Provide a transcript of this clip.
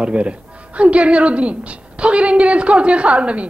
Տարուեր է։ Ընկերներուդ ի՞նչ, թող իրենք իրենց գործին խառնուին։